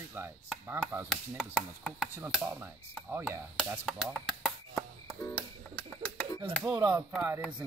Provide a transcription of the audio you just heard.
Lights, bonfires with your neighbors on those cool, chilling fall nights. Oh yeah, basketball. Because Bulldog pride isn't.